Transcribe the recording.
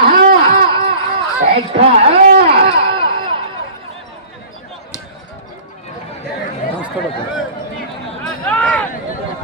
ఆహా!